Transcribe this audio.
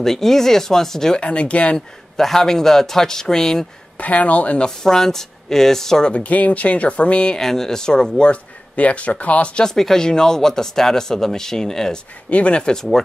The easiest ones to do, and again, having the touchscreen panel in the front is sort of a game changer for me and is sort of worth the extra cost just because you know what the status of the machine is, even if it's working.